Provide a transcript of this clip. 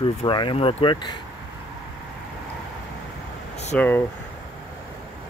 Prove where I am real quick. So.